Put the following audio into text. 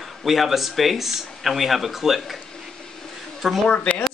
We have a space and we have a click. For more advanced